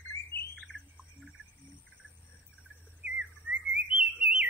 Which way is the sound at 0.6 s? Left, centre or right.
Left.